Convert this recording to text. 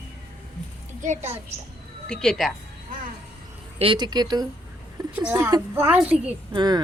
Ticket. టికెటా? A ticket? Ball ticket.